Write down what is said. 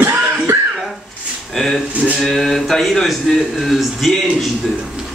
Czytelnictwa. Ta ilość zdjęć.